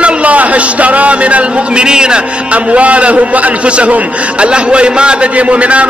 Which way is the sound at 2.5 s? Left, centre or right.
Right.